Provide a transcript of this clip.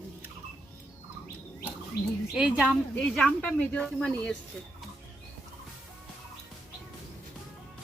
এই জামটা মেজো নিয়ে এসছে।